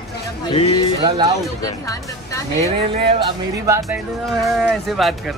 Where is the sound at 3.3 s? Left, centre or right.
Centre.